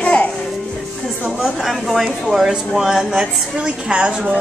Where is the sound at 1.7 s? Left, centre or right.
Centre.